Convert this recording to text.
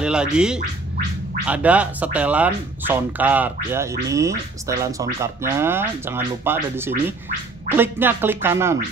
Sekali lagi ada setelan sound card ya, ini setelan sound cardnya, jangan lupa ada di sini. Kliknya klik kanan.